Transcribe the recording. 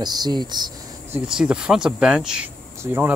Seats. So you can see the front's a bench, so you don't have